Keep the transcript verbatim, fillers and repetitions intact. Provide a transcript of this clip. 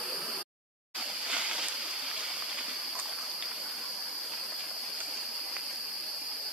(no speech)